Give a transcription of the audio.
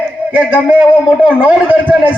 કે ગમે એવો મોટો લોર્ડ કર્જન.